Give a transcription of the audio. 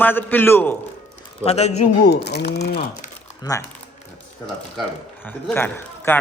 माझं पिल्लू, माझा जुंगू नाही. चला आपण काढू. हा, काढ काढ.